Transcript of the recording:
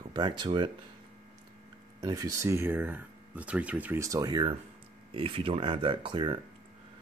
Go back to it, and if you see here, the 333 is still here. If you don't add that clear